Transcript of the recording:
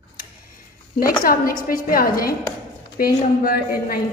Next आप next page पे आ जाएं, पेज नंबर।